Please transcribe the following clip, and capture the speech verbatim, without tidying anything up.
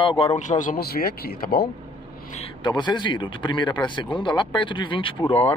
Agora onde nós vamos ver aqui, tá bom? Então vocês viram, de primeira para segunda, lá perto de vinte por hora.